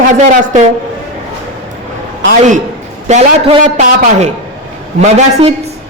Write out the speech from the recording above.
हजर असतो? आई, त्याला थोडा ताप आहे, मगाशीच.